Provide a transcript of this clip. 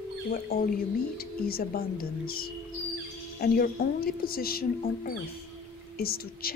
where all you meet is abundance, and your only position on earth is to